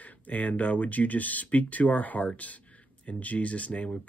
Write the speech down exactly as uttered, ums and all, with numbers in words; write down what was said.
And, uh, would you just speak to our hearts? In Jesus' name we pray.